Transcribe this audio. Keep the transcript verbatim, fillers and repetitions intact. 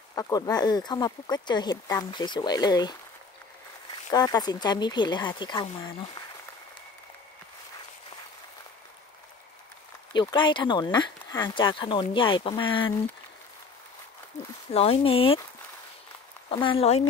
ปรากฏว่าเออเข้ามาปุ๊บก็เจอเห็ดดำสวยๆเลย ก็ตัดสินใจไม่ผิดเลยค่ะที่เข้ามาเนาะ อยู่ใกล้ถนนนะห่างจากถนนใหญ่ประมาณ ร้อยเมตร ประมาณร้อยเม